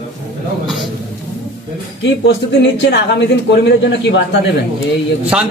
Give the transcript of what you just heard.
কি প্রস্তুতি নিচ্ছেন আগামী দিন কর্মীদের জন্য, কি বার্তা দেবেন? যে শান্তি।